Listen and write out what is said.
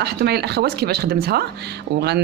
لاحظتوا معايا الأخوات كيفاش خدمتها.